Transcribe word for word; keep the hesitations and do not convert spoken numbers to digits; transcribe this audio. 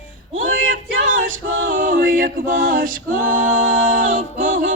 Ой, як тяжко, ой, як важко, в кого.